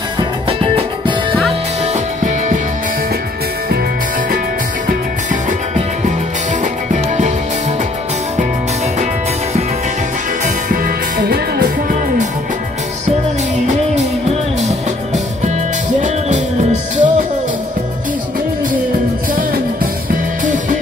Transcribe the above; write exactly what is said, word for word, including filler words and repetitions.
I went to a party, seventeen eighty-nine, down in Soho, just made it in time.